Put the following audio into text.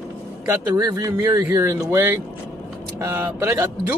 Got the rear view mirror here in the way, but I got the dual.